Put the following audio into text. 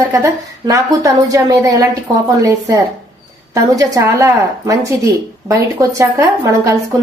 కదా, నాకు తనూజ మీద ఎలాంటి కోపం లేదు సార్. తనూజ చాలా మంచిది. బయటకు వచ్చాక మనం కలుసుకుందాం.